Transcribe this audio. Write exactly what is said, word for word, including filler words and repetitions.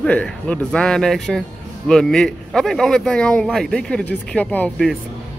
Yeah, little design action, little knit. I think the only thing I don't like, they could have just kept off this.